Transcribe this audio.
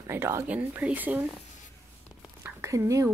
My dog in pretty soon. Canoe.